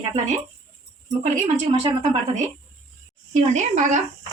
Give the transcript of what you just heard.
అట్లానే ముక్కలకి మంచిగా మసాలా మొత్తం పడుతుంది. ఇదిగోండి బాగా.